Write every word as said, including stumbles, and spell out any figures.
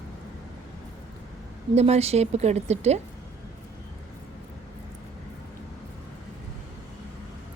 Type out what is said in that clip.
இந்த மாதிரி ஷேப்புக்கு எடுத்துட்டு.